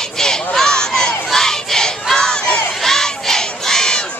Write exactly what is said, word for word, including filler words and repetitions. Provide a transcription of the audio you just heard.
Clayton Robbins, Clayton Robbins, I say blue.